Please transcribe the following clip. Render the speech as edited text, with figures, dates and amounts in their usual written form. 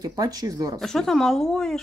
Эти патчи здорово. А что там алоэ?